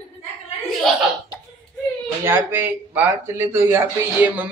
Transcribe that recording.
और यहाँ पे बाहर चले तो यहाँ पे ये मम्मी।